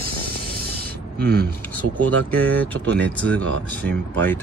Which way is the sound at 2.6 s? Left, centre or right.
Centre.